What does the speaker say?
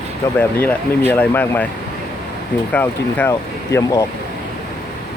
ก็แบบนี้แหละไม่มีอะไรมากมาย หิวข้าวกินข้าวเตรียมออก